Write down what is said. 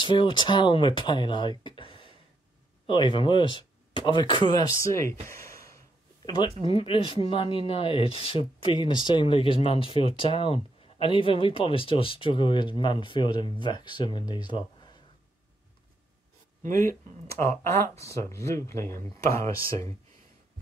Mansfield Town we play like. Or even worse, probably Crewe FC. But this Man United should be in the same league as Mansfield Town. And even we probably still struggle against Mansfield and Wrexham and these lot. We are absolutely embarrassing.